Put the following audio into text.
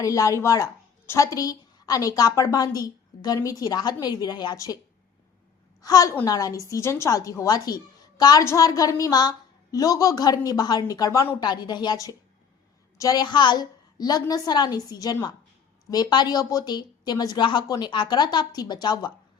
લારીવાળા છત્રી અને કાપડ બાંધી ગરમીથી રાહત મેળવી રહ્યા છે. હાલ ઉનાળાની સિઝન ચાલતી હોવાથી કાળઝાળ ગરમીમાં લોકો ઘરની બહાર નીકળવાનું ટાળી રહ્યા છે, જ્યારે હાલ લગ્નસરાની સિઝનમાં વેપારીઓ પોતે તેમજ ગ્રાહકોને આકરા તાપથી બચાવવા.